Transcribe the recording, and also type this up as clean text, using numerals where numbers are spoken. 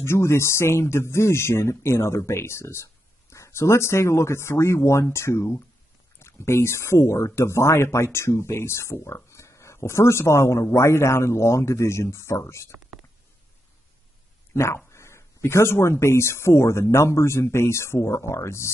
Do this same division in other bases. So let's take a look at 312 base 4 divided by 2 base 4. Well, first of all, I want to write it out in long division first. Now, because we're in base 4, the numbers in base 4 are